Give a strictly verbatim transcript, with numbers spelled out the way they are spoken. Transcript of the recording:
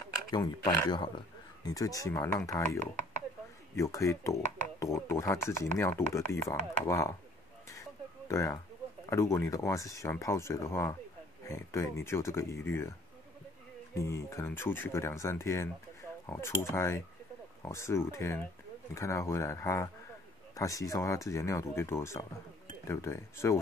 用一半就好了。你最起码让它有有可以躲躲躲它自己尿毒的地方，好不好？对啊，啊，如果你的蛙是喜欢泡水的话，嘿，对，你就有这个疑虑了。你可能出去个两三天，哦，出差，哦，四五天，你看它回来，它它吸收它自己的尿毒就多少了，对不对？所以我。